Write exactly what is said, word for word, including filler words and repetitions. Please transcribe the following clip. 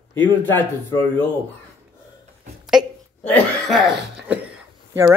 He was trying to throw you off. Hey. You all right?